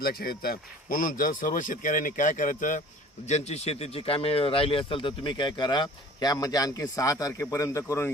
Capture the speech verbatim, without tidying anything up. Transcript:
लक्षात घ्यायचं. म्हणून जर सर्व शेतकऱ्यांनी काय करायचं, ज्यांची शेतीची कामे राहिली असेल तर तुम्ही काय करा, ह्या म्हणजे आणखी सहा तारखेपर्यंत करून.